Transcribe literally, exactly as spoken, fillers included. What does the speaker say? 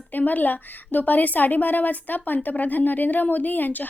सप्टेंबरला दुपारी साडेबारा वाजता पंतप्रधान नरेंद्र मोदी यांच्या.